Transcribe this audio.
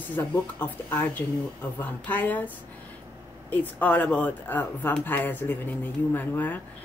This is a book of the Argenoux of vampires. It's all about vampires living in the human world.